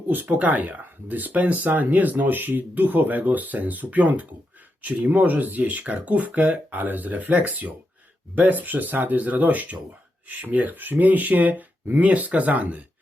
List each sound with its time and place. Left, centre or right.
0.1 s speech: right